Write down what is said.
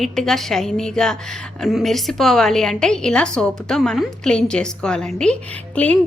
నీట్గా షైనీగా మెరిసిపోవాలి అంటే ఇలా సోపుతో మనం క్లీన్ చేసుకోవాలండి. క్లీన్.